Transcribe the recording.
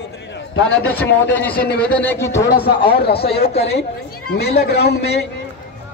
थानाध्यक्ष महोदय जी से निवेदन है कि थोड़ा सा और सहयोग करें। मेला ग्राउंड में।